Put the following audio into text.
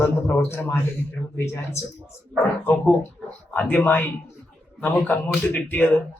പ്രവർത്തനം ആരംഭിക്കണമെന്ന് വിചാരിച്ചപ്പോൾ നോക്കൂ, ആദ്യമായി നമുക്ക് അങ്ങോട്ട് കിട്ടിയത്.